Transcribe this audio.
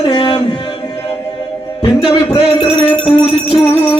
പിന്നെ വിപ്രേന്ദ്രനെ പൂജിച്ചു.